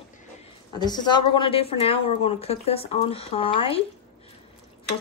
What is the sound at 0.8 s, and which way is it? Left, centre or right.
A woman's voice, centre.